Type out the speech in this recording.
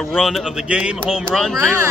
Run of the game, home run. Jalen.